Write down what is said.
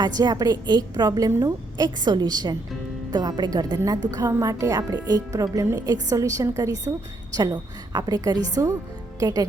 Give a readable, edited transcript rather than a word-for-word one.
આજે આપણે એક પ્રોબ્લેમનું એક સોલ્યુશન. તો આપણે ગરદનના દુખાવા માટે આપણે એક પ્રોબ્લેમનું એક સોલ્યુશન કરીશું. ચલો, આપણે કરીશું કેટ.